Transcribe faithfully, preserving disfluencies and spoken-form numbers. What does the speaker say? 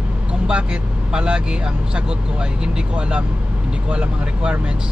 Kung bakit palagi ang sagot ko ay hindi ko alam, hindi ko alam ang requirements.